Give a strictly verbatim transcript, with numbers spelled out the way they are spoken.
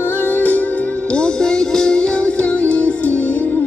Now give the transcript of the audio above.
我辈子要相依心。